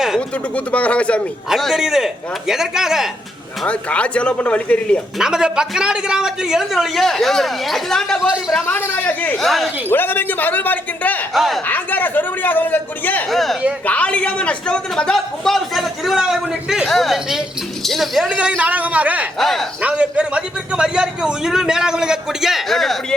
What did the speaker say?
கூத்துட்டு கூத்து பாக்குறாங்க சாமி. அது தெரியுது. எதற்காக? நான் காசு செலவு பண்ண வழி தெரியலையா? நமது பக்கநாடு கிராமத்தில் எழுந்தருளிய அகிலாண்ட கோடி பிரமாண நாயகி, உலகமெங்கும் அருள் பாலிக்கின்ற ஆங்கார சொருபடியாக விளங்கக்கூடிய காளியம்மன் அஷ்டமத்தின் மகா கும்பாபிஷேக திருவிழாவை முன்னிட்டு இந்த வேண்டுதலை நாடகமாக நமது பெரும் மதிப்பிற்கு மரியாதைக்கு உயிரிலும் மேலாக விளங்கக்கூடிய.